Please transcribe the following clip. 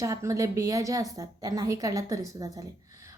आतमधल्या बिया ज्या असतात त्या नाही काढल्या तरीसुद्धा चालेल.